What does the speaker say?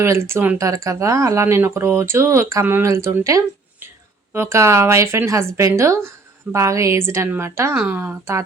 వెళ్తూ ఉంటారు కదా. అలా నేను ఒక రోజు ఖమ్మం వెళ్తుంటే ఒక wife and husband బాగా ఏజ్డ్ అనమాట. తాత.